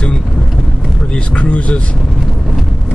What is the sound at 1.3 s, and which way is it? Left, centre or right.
Speech, left.